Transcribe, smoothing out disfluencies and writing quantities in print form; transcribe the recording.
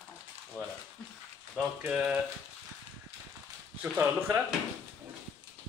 Voilà. Donc شوفوا الأخرى.